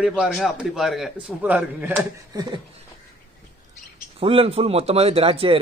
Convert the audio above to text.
பாருங்க, அப்படி பாருங்க, சூப்பரா இருக்குங்க. Full and full மொத்தமாவே திராட்சையா.